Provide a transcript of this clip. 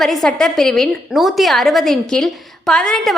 வரி சட்ட பிரிவின் 160 கீழ் 18.